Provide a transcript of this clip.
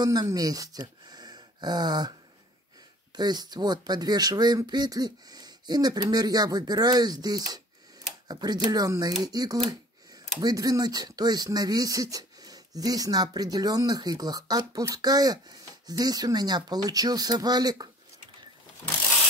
Месте. То есть вот подвешиваем петли. И, например, я выбираю здесь определенные иглы выдвинуть, то есть навесить здесь на определенных иглах. Отпуская, здесь у меня получился валик.